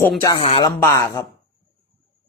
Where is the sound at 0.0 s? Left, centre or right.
Centre.